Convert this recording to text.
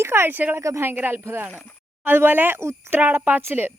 ഈ കാഴ്ചകളൊക്കെ ഭയങ്കര അത്ഭുതമാണ്. അതുപോലെ ഉത്രാടപ്പാച്ചിൽ.